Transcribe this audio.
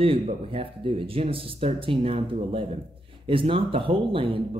Do, but we have to do it. Genesis 13, 9 through 11. Is not the whole land